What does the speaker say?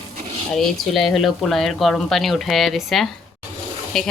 আর এই চুলায় হলো পোলাওয়ের গরম পানি উঠাইয়া দিছে।